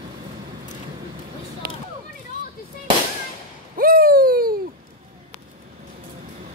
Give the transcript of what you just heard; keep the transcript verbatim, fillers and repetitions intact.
We saw. I want it all at the same time. Woo!